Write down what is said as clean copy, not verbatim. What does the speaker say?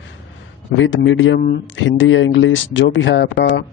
With medium Hindi या English जो भी है आपका।